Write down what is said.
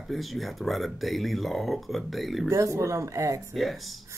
You have to write a daily log, a daily report. That's what I'm asking. Yes.